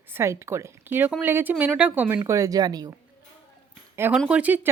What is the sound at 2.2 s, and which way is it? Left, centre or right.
Speech, right.